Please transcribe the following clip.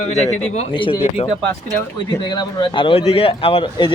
রেখে দিব, এই যে নিচে দিয়ে দাও। এদিকটা পাস করে ওই দিক দিয়ে গেলে আবার আর ওইদিকে আবার এই যে।